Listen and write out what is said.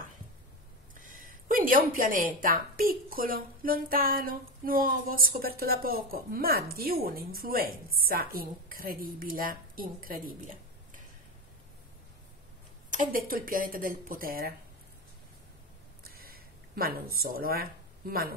Quindi è un pianeta piccolo, lontano, nuovo, scoperto da poco, ma di un'influenza incredibile, incredibile. È detto il pianeta del potere. Ma non solo, ma non